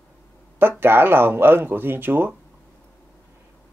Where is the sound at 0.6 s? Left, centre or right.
Right.